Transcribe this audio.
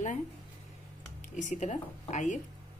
है इसी तरह। आइए।